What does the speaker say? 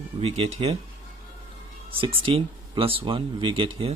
We get here 16 plus 1, we get here.